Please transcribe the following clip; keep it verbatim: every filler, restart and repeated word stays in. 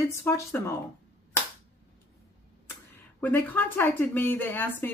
Did swatch them all. When they contacted me, they asked me